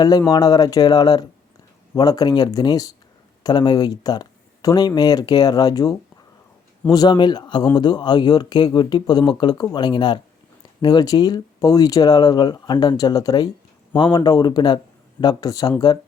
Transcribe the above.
நெல்லை மாநகர செயலாளர் வழக்கறிஞர் தினேஷ் தலைமை வகித்தார். துணை mayor KR Raju, Muzammil Ahmed ஆகியோர் கேக் வெட்டி பொதுமக்களுக்கு வழங்கினார். நிகழ்ச்சியில் பகுதிச் செயலாளர்கள் அண்டன் செல்லத்துரை, மாமன்ற உறுப்பினர் டாக்டர் சங்கர்.